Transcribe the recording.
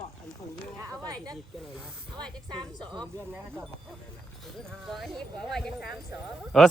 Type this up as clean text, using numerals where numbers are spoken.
เอาไว้จักสามศอก บ่ หีบเอาไว้จักสามศอก เออ